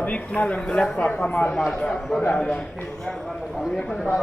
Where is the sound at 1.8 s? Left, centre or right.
Centre.